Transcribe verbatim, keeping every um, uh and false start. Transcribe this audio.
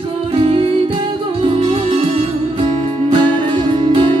거리다고 말하는 게.